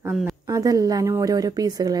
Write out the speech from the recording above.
അതെല്ലാം ഓരോരോ പീസുകൾ.